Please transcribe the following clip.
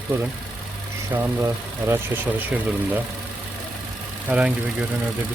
Topladım. Şu anda araçla çalışır durumda. Herhangi bir görünürde bir